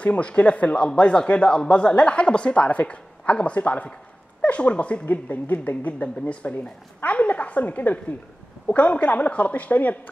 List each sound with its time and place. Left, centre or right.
0.0 s speech: left
5.0 s speech: left